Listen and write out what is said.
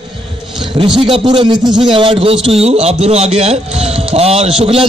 Rishi Kapoor and Neetu Singh award goes to you, आप दोनों आगे आए। और शुक्ला।